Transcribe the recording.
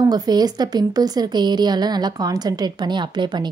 உங்கள் ஃபேஸில் பிம்பிள்ஸ் இருக்க ஏரியாவில் நல்லா கான்சென்ட்ரேட் பண்ணி அப்ளை பண்ணி.